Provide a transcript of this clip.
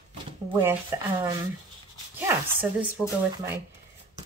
with, yeah, so this will go with my